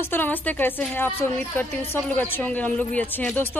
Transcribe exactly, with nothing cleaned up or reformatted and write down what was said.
दोस्तों नमस्ते, कैसे हैं आप सब? उम्मीद करती हूँ सब लोग अच्छे होंगे, हम लोग भी अच्छे हैं। दोस्तों।